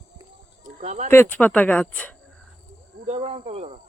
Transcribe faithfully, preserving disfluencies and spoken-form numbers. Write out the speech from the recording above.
তেজপাতা গাছ।